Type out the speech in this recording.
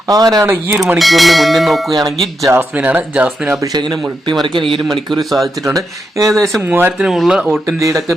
ആരാണ് ഈ ഒരു മണിക്കൂറിൽ മുന്നിൽ നോക്കുകയാണെങ്കിൽ ജാസ്മിനാണ്. ജാസ്മിൻ അഭിഷേകിനെ മുട്ടിമറിക്കാൻ ഈ ഒരു മണിക്കൂറിൽ സാധിച്ചിട്ടുണ്ട്. ഏകദേശം 3000-നുമുള്ള വോട്ടിന്റെ ലീഡൊക്കെ.